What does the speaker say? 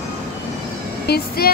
You